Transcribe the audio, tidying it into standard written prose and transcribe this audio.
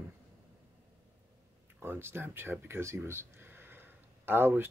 On Snapchat because I was